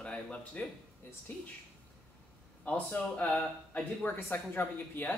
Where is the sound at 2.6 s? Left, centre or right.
Left.